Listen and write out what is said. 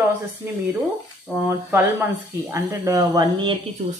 ప్రాసెస్ని మీరు 12 మంత్స్కి అంటే 1 ఇయర్కి.